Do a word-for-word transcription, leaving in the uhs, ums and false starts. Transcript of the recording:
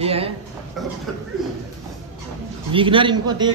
ये है बिगनर, इनको देख।